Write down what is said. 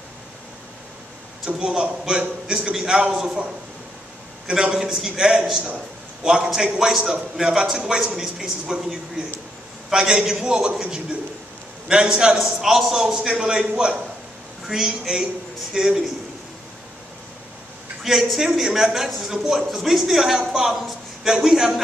To pull off. But this could be hours of fun. Because now we can just keep adding stuff. Or I can take away stuff. Now, if I took away some of these pieces, what can you create? If I gave you more, what could you do? Now you see how this is also stimulating what? Creativity. Creativity in mathematics is important because we still have problems that we have not.